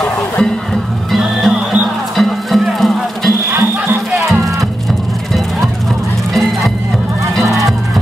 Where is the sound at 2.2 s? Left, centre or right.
Centre.